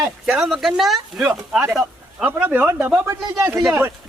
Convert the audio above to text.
શરમ વગરના. લ્યો, આ તો આપણો બેહોન ડબ્બો બદલાઈ જાય છે યાર.